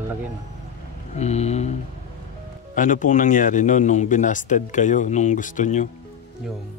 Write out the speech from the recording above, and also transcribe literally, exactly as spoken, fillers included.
Lagi na. Mm. Ano pong nangyari noon nung binasted kayo, nung gusto nyo? Yung.